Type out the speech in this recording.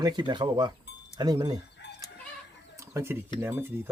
ในคลิปเนี่ยเขาบอกว่า อันนี้มันนี่ มันสิไດ້กินแล้ว มันสิดี